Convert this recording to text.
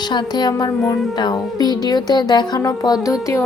সাথে আমার মনটাও। ভিডিওতে দেখানো পদ্ধতি।